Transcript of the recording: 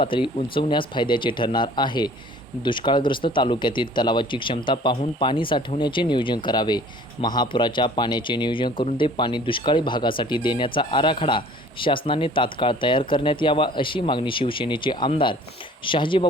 पातळी उंचवण्यास फायद्याचे ठरणार आहे. दुष्काळग्रस्त तालुक्यातील तलावाची क्षमता पाहून पाणी साठवण्याचे नियोजन करावे. महापुराच्या पाण्याचे नियोजन करून ते पाणी दुष्काळी भागासाठी देण्याचा आराखडा शासनाने तात्काळ तयार करण्यात यावा, अशी मागणी शिवसेनेचे आमदार शहाजीबापू.